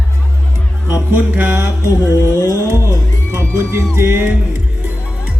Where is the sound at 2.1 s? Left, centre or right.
Left.